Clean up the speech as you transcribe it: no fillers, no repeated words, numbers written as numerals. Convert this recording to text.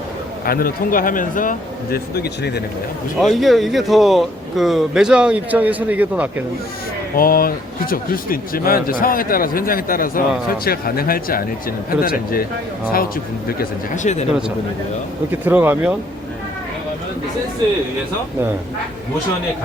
안으로 통과하면서 이제 소독이 진행되는 거예요. 아, 이게 더, 그, 매장 입장에서는 이게 더 낫겠는데? 그렇죠. 그럴 수도 있지만 이제 상황에 따라서 현장에 따라서 설치가 가능할지 아닐지는 판단을 그렇죠. 이제 사업주 분들께서 이제 하셔야 되는 그렇죠. 부분이고요. 이렇게 들어가면, 들어가면 이제 센서에 의해서 모션에.